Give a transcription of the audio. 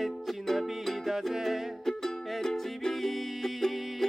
ッチな B だぜ HB。